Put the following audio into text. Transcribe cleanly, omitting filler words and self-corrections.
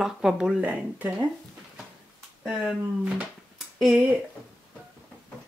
L'acqua bollente e.